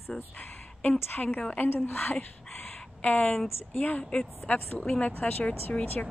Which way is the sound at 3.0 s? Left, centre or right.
Left.